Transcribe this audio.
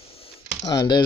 And there's